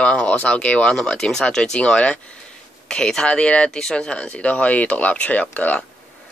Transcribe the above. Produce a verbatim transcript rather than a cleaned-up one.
灣、何筲箕灣同埋尖沙咀之外呢，其他啲呢啲傷殘人士都可以獨立出入㗎啦。